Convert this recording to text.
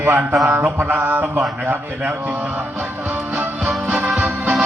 วางตลับนพรัตน์ซะก่อนนะครับเสร็จแล้วจึงจะวาง